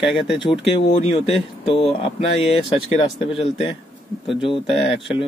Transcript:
क्या कहते हैं, झूठ के वो नहीं होते, तो अपना ये सच के रास्ते पे चलते हैं, तो जो होता है एक्चुअल में।